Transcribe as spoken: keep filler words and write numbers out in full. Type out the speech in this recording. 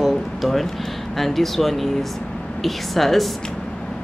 All done. And this one is Ihsas.